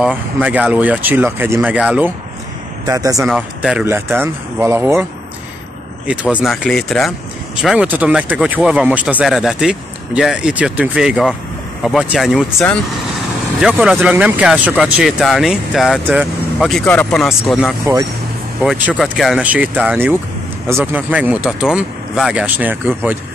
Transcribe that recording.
A megállója, a Csillaghegyi megálló, tehát ezen a területen valahol itt hoznák létre. És megmutatom nektek, hogy hol van most az eredeti. Ugye itt jöttünk végig a Batthyány utcán. Gyakorlatilag nem kell sokat sétálni, tehát akik arra panaszkodnak, hogy sokat kellene sétálniuk, azoknak megmutatom vágás nélkül, hogy